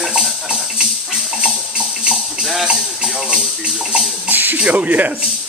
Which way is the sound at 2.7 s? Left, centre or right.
Centre.